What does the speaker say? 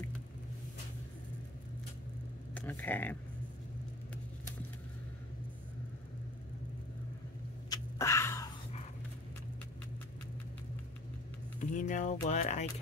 Okay. You know what I